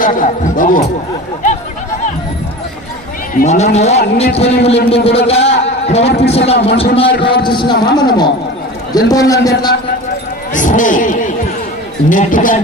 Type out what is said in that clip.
బాబు, మనము అన్ని తెలివిలు కూడా ప్రవర్తిస్తున్నాం, మనుషుల మాదిరి ప్రవర్తిస్తున్నామా మనము? జంతువులు అంటే ఎట్లా? శ్రీ నెట్టికంటి.